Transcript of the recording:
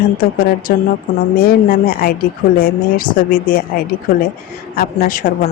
বিভ্রান্ত করার জন্য কোনো মেয়ের নামে আইডি খুলে, মেয়ের ছবি দিয়ে আইডি খুলে আপনার সর্বনাশ।